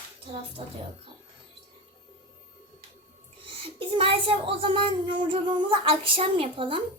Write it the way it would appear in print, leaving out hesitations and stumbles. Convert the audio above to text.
Bu tarafta da yok arkadaşlar. Biz maalesef o zaman yolculuğumuzu akşam yapalım.